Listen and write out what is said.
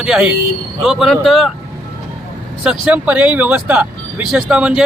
आहे. जोपर्यंत सक्षम पर्यायी व्यवस्था, विशेषतः म्हणजे.